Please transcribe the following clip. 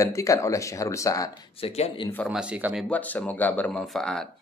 Digantikan oleh Syahrul Saad. Sekian informasi kami buat, semoga bermanfaat.